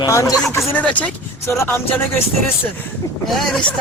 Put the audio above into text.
Amcanın kızını da çek, sonra amcana gösterirsin. He enişte.